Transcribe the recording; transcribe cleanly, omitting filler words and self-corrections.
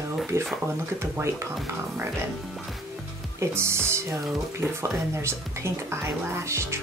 Beautiful. Oh, and look at the white pom-pom ribbon. It's so beautiful. And there's a pink eyelash.